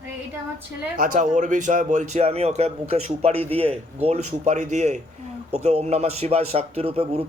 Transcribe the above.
এটা আমার ছেলে। আচ্ছা, ওর বিষয়ে বলছি আমি, ওকে বুকে সুপারি দিয়ে, গোল সুপারি দিয়ে ওকে ওম নমঃ শিবায় শক্তিরূপে গুরু।